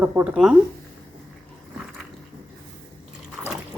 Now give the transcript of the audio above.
போட்டுக்கலாம்.